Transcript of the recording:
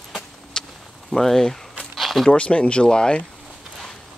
My endorsement in July.